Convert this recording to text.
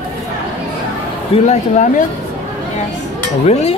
Do you like the ramen? Yes. Oh, really?